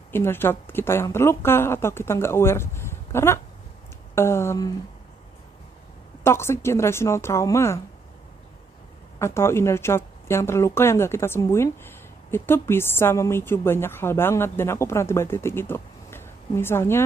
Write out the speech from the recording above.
Inner child kita yang terluka atau kita nggak aware, karena toxic generational trauma atau inner child yang terluka yang nggak kita sembuhin itu bisa memicu banyak hal banget. Dan aku pernah tiba titik itu, misalnya.